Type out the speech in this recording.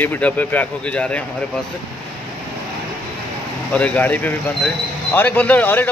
ये भी डब्बे पैक होके जा रहे हैं हमारे पास से, और एक गाड़ी पे भी बन रहे हैं, और एक बंदर और एक।